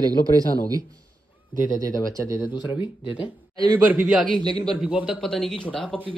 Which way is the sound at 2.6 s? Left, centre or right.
Centre.